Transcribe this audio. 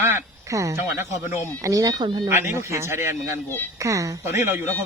าช ค่ะ จังหวัดนครพนม อันนี้นครพนม อันนี้ก็เขตชายแดนเหมือนกันกู ค่ะ ตอนนี้เราอยู่นคร